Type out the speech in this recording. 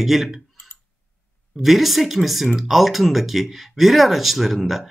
Gelip veri sekmesinin altındaki veri araçlarında.